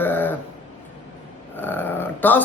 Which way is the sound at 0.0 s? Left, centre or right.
Centre.